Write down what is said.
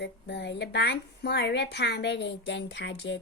Böyle ben mor ve pembe renklerini tercih ettim.